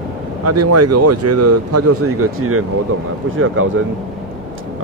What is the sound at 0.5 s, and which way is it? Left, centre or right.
Speech, right.